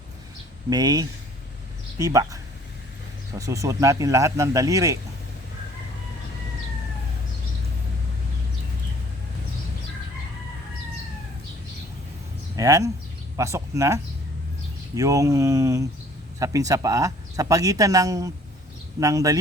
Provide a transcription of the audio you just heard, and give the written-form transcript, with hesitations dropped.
May tibak. So susuot natin lahat ng daliri. Ayan, pasok na yung sapin sa paa. Sa pagitan ng daliri.